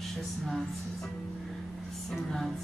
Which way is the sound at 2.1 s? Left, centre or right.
Centre.